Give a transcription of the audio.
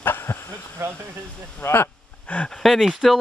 Which brother is it? Rob. And he's still